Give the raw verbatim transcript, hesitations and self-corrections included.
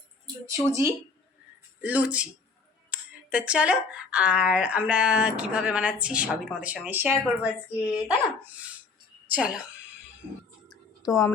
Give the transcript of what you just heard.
সুজি লুচি। তো চলো, আর আমরা কিভাবে বানাচ্ছি সবই তোমাদের সঙ্গে শেয়ার করবো আজকে, তাই না? চলো। তো আমরা।